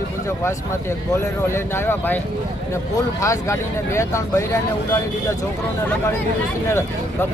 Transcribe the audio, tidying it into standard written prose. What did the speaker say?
પૂજક વાસમાંથી એક બોલેરો લઈને આવ્યા ભાઈ ને ફૂલ ફાસ્ટ ગાડીને બે ત્રણ બૈરાને ઉડાડી દીધા, છોકરોને લગાડી દીધું છે ને.